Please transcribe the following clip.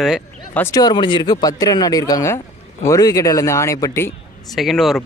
First over முடிஞ்சிருக்கு, 10 run ஆடி இருக்காங்க. ஒரு விக்கெட் இழந்த ஆனைப்பட்டி. Second over.